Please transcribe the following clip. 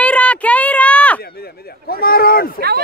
Keyra, keyra! Kom Aron!